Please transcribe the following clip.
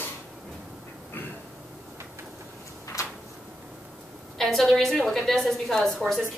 And so the reason we look at this is because horses